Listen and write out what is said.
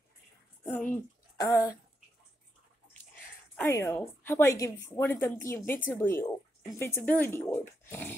I know. How about I give one of them the invincibility orb?